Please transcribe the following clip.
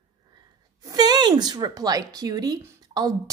Thanks, replied Cutie. I'll